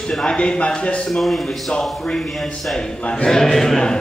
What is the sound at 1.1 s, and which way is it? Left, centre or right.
Speech, centre.